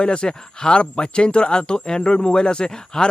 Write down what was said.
আছে, হার বাচ্চাইন্তর আতো Android mobile আছে, হার।